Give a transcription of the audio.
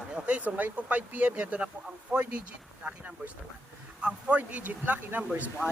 Okay, so ngayon po 5 PM, ito na po ang 4-digit lucky numbers naman. Ang 4-digit lucky numbers mo ay